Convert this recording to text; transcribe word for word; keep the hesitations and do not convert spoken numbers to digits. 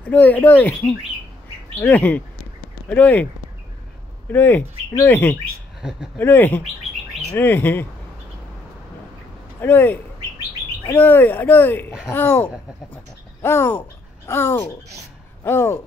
Aduh, aduh. Aduh. Aduh. Aduh, aduh. Aduh. Aduh. Aduh. Aduh, aduh. Au. Au. Au. Au.